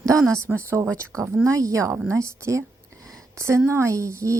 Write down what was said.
Дана смисовочка в наявності. Ціна її